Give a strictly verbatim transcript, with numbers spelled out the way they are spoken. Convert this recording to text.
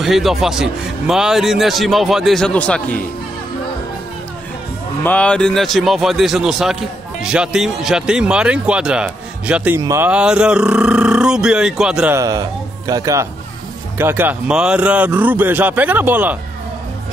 Rei do Alface. Marinete Malvadeza no saque. Marinete Malvadeza no saque. Já tem, já tem Mara em quadra. Já tem Mara Rúbia em quadra. Kaká. Kaká. Mara Rúbia já pega na bola.